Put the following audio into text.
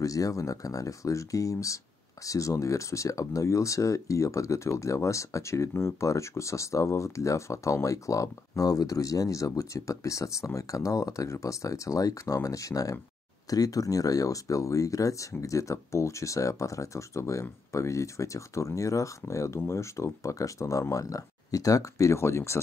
Друзья, вы на канале Flash Games. Сезон в Версусе обновился, и я подготовил для вас очередную парочку составов для Fatal My Club. Ну а вы, друзья, не забудьте подписаться на мой канал, а также поставить лайк. Ну а мы начинаем. Три турнира я успел выиграть, где-то полчаса я потратил, чтобы победить в этих турнирах, но я думаю, что пока что нормально. Итак, переходим к составу.